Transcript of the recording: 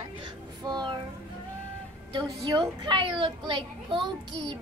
4. Those yokai look like Pokeballs.